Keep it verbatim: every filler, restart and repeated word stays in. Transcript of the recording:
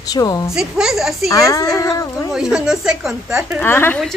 Ocho. Sí, pues así ah, es, como yo no sé contar ah. mucho.